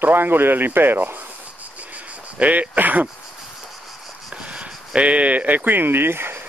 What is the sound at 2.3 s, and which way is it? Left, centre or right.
Speech, right.